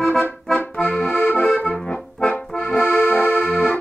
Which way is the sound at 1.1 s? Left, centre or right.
Left.